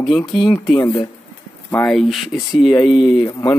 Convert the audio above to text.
Alguém que entenda. Mas esse aí, mano.